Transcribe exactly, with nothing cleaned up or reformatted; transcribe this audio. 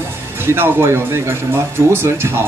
提到过有那个什么竹笋炒。